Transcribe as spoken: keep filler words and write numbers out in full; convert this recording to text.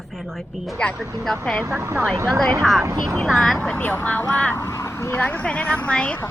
าแฟร้อยปี อยากจะกินกาแฟสักหน่อยก็เลยถามที่ที่ร้านก๋วยเตี๋ยวมาว่า มีร้านกาแฟแนะนำไหมของ